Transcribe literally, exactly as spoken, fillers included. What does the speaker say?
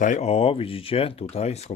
O, widzicie, tutaj.